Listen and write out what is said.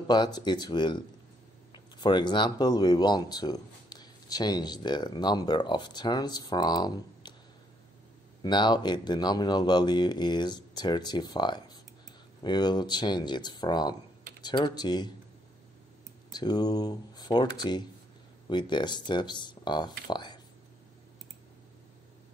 But it will, for example, we want to change the number of turns from, now the nominal value is 35. We will change it from 30 to 40 with the steps of 5.